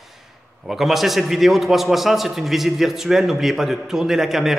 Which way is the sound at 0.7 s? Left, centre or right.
Centre.